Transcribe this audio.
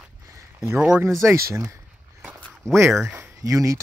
in your organization where you need